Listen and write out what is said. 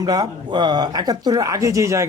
আমরা ৭১-এর আগে যে জায়গা।